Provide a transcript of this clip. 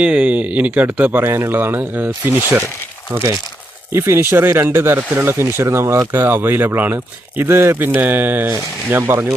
എനിക്കടുത്ത് പറയാനുള്ളതാണ് finisher. Okay, ഈ finisher രണ്ട് തരത്തിലുള്ള ഫിനിഷർ നമ്മളൊക്കെ അവൈലബിൾ ആണ്. ഇത് പിന്നെ ഞാൻ പറഞ്ഞു.